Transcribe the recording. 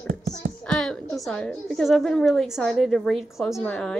I haven't decided because I've been really excited to read Close My Eyes.